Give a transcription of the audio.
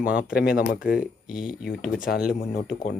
മാത്രമേ നമുക്ക് ഈ യൂട്യൂബ് ചാനൽ മുന്നോട്ട്.